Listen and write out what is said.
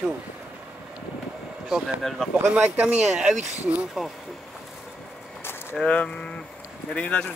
Soorlu oqimaakkaminga avillugu soorlu. Nalinginnaasumik.